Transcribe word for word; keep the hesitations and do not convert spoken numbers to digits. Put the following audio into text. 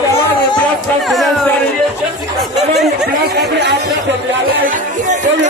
The Lord will bless them financially. The Lord will bless every aspect of their life.